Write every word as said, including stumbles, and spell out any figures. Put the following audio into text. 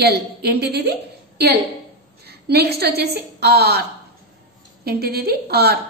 L. ఏంటిది ఇది? L. Next వచ్చేసి ఆర్. ఏంటిది ఇది? ఆర్.